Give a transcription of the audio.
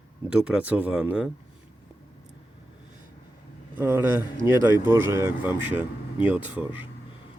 Dopracowane, ale nie daj Boże, jak Wam się nie otworzy.